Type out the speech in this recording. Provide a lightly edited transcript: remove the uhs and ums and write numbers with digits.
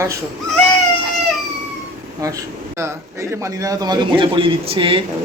আসো আসো। এই যে মানিনা তোমাকে মোজা পরিয়ে দিচ্ছে।